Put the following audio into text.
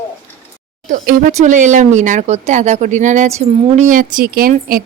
তো এবার চলে এলাম ডিনার করতে। আর দেখো ডিনারে আছে মুড়ি আর চিকেন।